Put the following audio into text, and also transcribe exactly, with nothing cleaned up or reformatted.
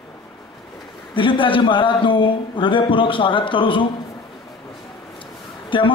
દિલીપદાસજી મહારાજનું હૃદયપૂર્વક સ્વાગત કરું છું. તેમાં.